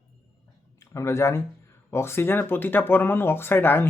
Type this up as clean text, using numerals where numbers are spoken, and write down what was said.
আমরা জানি অক্সিজেনের প্রতিটা পরমাণু অক্সাইড আয়ন।